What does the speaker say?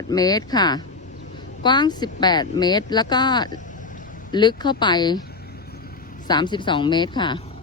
เมตรค่ะ กว้าง 18 เมตร แล้วก็ ลึกเข้าไป 32 เมตรค่ะ